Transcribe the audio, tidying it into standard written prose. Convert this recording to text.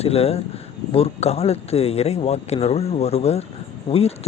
சிலர் முற்காலத்து இறைவாக்கினருள் ஒருவர்.